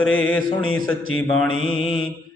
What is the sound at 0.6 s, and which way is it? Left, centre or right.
Speech, left.